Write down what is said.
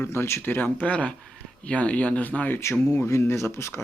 0,4 ампера. Я не знаю, чому він не запускає.